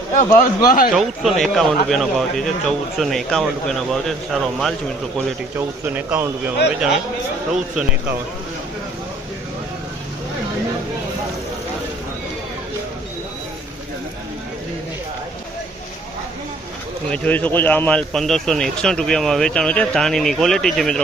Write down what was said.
1451 રૂપિયાનો ભાવ છે. 1451 રૂપિયાનો ભાવ છે. સારો માલ છે મિત્રો, ક્વોલિટી. 1451 રૂપિયામાં વેચાણ, 1451. તમે જોઈ શકો છો, આ માલ 1561 રૂપિયામાં વેચાણો છે. ધાણીની ક્વોલિટી છે મિત્રો.